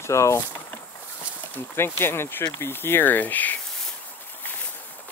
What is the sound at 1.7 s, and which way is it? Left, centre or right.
Speech, left.